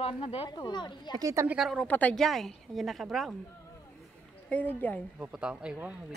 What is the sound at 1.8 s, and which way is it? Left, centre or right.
Speech, left.